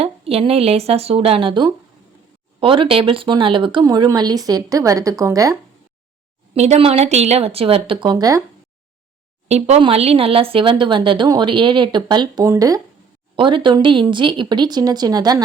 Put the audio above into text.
எண்ணெய் லேசாக சூடானதும் 1 டேபிள் ஸ்பூன் அளவுக்கு முழு மல்லி சேர்த்து வறுத்துக்கோங்க. மிதமான தீயில வச்சு வறுத்துக்கோங்க. இப்போது மல்லி நல்லா சிவந்து வந்ததும் ஒரு 7-8 பல் பூண்டு, ஒரு துண்டு இஞ்சி இப்படி சின்ன சின்னதாக.